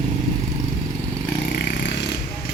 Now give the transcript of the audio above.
(no speech)